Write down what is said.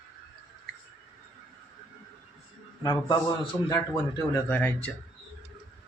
बाबा समजा आठवणी ठेवल्या आहे आईच्या.